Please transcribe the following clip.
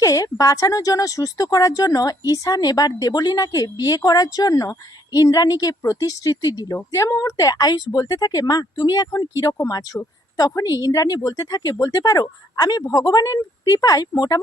বাঁচানোর জন্য, সুস্থ করার জন্য ঈশান এবার দেবলীনাকে বিয়ে করার জন্য ইন্দ্রাণীকে প্রতিশ্রুতি দিল। যে মুহূর্তে আয়ুষ বলতে থাকে, মা তুমি এখন কীরকম আছো? তখনই ইন্দ্রাণী বলতে থাকে, বলতে পারো আমি ভগবানের কৃপায় মোটামুটি।